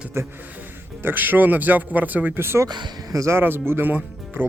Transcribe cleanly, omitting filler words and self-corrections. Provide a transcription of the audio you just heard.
Так що взяв кварцевий пісок, зараз будемо.